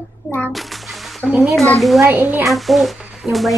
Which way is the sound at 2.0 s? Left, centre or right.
Right.